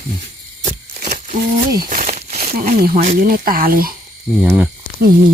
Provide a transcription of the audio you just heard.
โอ้ย แม่งอันนี้หอยอยู่ในตาเลย นี่หยังอ่ะ นี่นี่